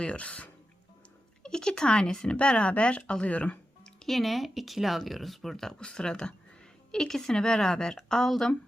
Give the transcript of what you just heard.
Alıyoruz. İki tanesini beraber alıyorum. Yine ikili alıyoruz burada bu sırada. İkisini beraber aldım.